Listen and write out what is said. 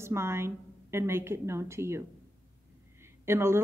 Mine and make it known to you. In a little